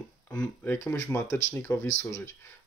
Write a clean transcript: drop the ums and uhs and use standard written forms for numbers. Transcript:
jakiemuś matecznikowi służyć.